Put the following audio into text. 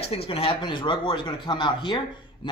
Next thing that's going to happen is Rugwort is going to come out here.